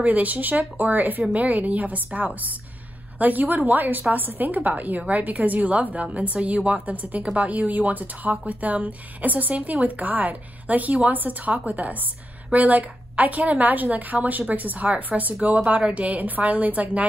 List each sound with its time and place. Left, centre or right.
0.0 s a woman's voice: right